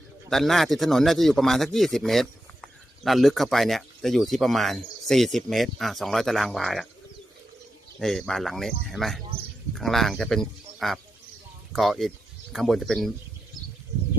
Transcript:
ด้านหน้าติดถนนน่าจะอยู่ประมาณสัก20 เมตร ด้านลึกเข้าไปเนี่ยจะอยู่ที่ประมาณ 40 เมตร200 ตารางวาละ นี่บ้านหลังนี้เห็นไหม ข้างล่างจะเป็น ก่ออิฐข้างบนจะเป็น